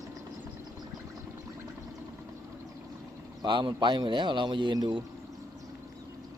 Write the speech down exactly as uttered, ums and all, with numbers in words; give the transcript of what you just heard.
ปลามันไปหมดแล้วเรามายืนดู